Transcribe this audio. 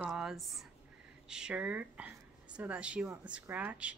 Gauze shirt so that she won't scratch.